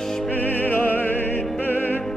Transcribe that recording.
Ich bin ein.